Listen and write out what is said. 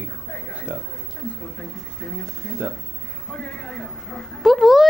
Stop. Stop. Boo boo.